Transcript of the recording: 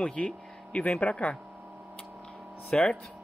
Aqui e vem pra cá, certo?